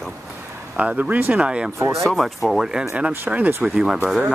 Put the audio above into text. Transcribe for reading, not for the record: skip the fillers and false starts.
The reason I am so much forward, and I'm sharing this with you, my brother,